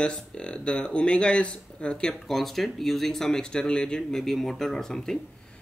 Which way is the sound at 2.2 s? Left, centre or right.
Centre.